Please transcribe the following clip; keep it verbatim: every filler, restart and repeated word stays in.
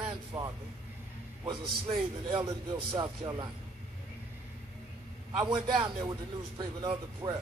Grandfather was a slave in Ellenville, South Carolina. I went down there with the newspaper and other press.